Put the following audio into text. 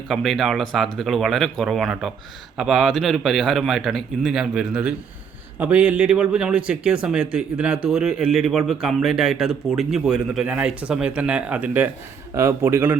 Complaint ആവാനുള്ള സാധ്യതകൾ വളരെ കുറവാണ് കേട്ടോ. അപ്പോൾ അതിനൊരു പരിഹാരമായിട്ടാണ് ഇന്ന് ഞാൻ വരുന്നത്. അപ്പോൾ ഈ LED bulb നമ്മൾ ചെക്ക് ചെയ്ത സമയത്ത് ഇതിനകത്ത് ഒരു LED bulb complaint ആയിട്ട് അത് പൊടിഞ്ഞു പോയിരുന്നു കേട്ടോ. ഞാൻ അയച്ച സമയത്ത് തന്നെ അതിന്റെ പൊടികൾ.